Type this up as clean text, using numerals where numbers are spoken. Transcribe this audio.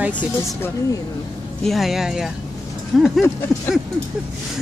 Like it as well. Clean. Yeah.